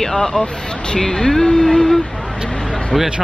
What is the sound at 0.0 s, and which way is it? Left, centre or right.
Speech, centre.